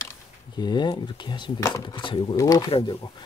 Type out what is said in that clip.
이게 이렇게 하시면 되겠습니다. 그쵸? 요거 필요합니다. 요거.